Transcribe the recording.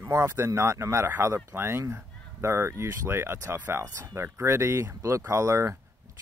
More often than not, no matter how they're playing, they're usually a tough out. They're gritty, blue collar.